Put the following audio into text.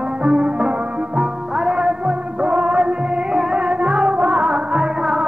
अरे बुलबुली।